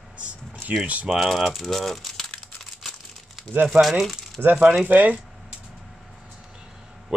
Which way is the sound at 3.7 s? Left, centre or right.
Centre.